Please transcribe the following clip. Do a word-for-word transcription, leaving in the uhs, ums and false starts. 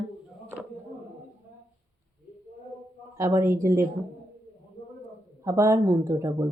আবার এই যে লেবু, আবার মন্ত্রটা বল।